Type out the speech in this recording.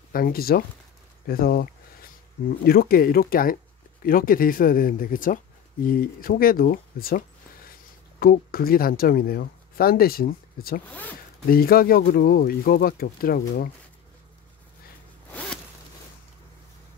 남기죠. 그래서 이렇게 돼 있어야 되는데, 그쵸? 이 속에도, 그쵸? 꼭 그게 단점이네요. 싼 대신, 그쵸? 근데 이 가격으로 이거밖에 없더라고요.